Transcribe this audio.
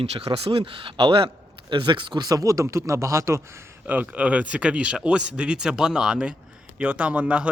Інших рослин, але з екскурсоводом тут набагато цікавіше. Ось, дивіться, банани. І отам он на